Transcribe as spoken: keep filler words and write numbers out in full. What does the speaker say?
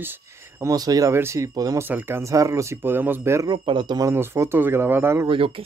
Vamos a ir a ver si podemos alcanzarlo, si podemos verlo para tomarnos fotos, grabar algo, yo qué.